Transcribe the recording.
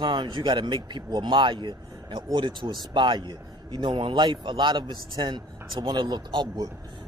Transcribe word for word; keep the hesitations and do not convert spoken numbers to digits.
Sometimes you gotta make people admire in order to inspire. You know, in life, a lot of us tend to wanna look upward.